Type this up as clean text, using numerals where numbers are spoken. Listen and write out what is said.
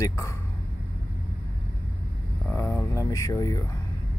Let me show you.